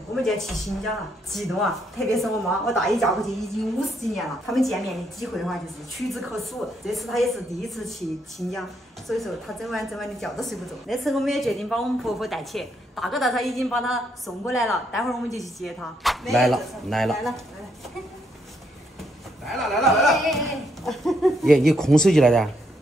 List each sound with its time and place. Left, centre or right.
0.1 s a woman's voice: centre
19.4 s a woman's voice: centre